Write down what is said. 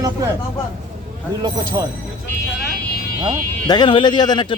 2 লক্ষ 6। হ্যাঁ। দেখেন, হইলে দিয়ে দেন একটা।